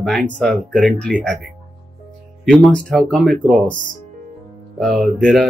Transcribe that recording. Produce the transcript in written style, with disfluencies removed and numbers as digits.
Banks are currently having. You must have come across there